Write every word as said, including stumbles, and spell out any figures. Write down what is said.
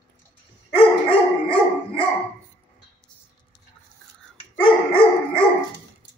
(no speech)